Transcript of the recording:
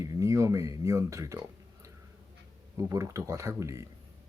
নিয়মে নিয়ন্ত্রিত। উপরোক্ত কথাগুলি।